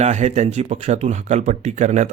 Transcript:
आहे, त्यांची पक्षातून हकालपट्टी करण्यात.